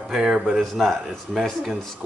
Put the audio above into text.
Pear, but it's not. It's Mexican.